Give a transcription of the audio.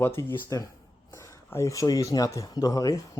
Їсти. А якщо її зняти догори,